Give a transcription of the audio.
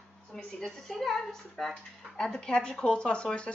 So let me see. Does it say to add this back? Add the cabbage, coleslaw, soy sauce,